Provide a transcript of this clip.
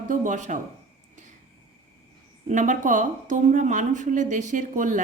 বসাও। নাম্বার ক, তোমরা মানুষ হলে দেশের কল্যাণ।